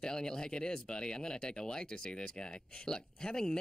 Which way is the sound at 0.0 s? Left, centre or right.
Centre.